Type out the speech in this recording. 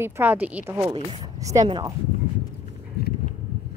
Be proud to eat the whole leaf, stem and all.